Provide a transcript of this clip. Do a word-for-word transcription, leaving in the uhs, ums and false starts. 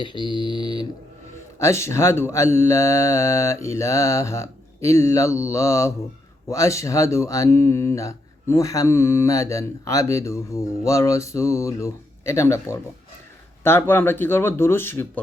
আশহাদু আল্লা ইলাহা ইল্লাল্লাহু ওয়া আশহাদু আন্না মুহাম্মাদান আবদুহু ওয়া রাসূলুহু। এটা আমরা পড়ব। তারপর আমরা কি করব? দুরূদ শরীফ পড়ব।